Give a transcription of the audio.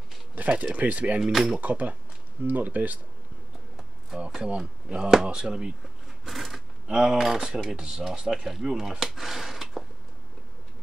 The fact it appears to be aluminium, not copper, not the best. Oh, come on. Oh, it's going to be a disaster. Okay, real knife.